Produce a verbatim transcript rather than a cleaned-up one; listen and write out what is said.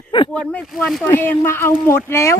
กวนไม่กวนตัวเองมาเอาหมดแล้ว